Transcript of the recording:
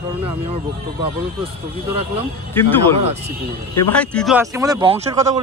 কারণে আমি আমার বক্তব্য আপাতত স্থগিত রাখলাম। আমি আবার কিন্তু বলবো। আসছি পুনরায়। এ ভাই, তুই তো আজকে আমাদের বংশের কথা।